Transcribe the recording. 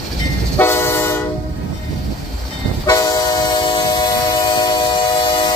(no speech)